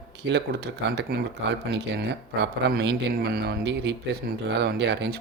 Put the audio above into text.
கீழே கொடுத்துருக்க contact number call பண்ணிக்கோங்க. ப்ராப்பராக மெயின்டைன் பண்ண வண்டி, ரீப்ளேஸ்மெண்ட் இல்லாத வண்டி அரேஞ்ச்.